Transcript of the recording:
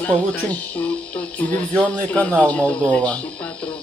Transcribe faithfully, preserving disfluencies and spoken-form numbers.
Получим телевизионный канал Молдова.